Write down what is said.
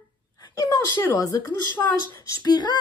E mal cheirosa que nos faz espirrar.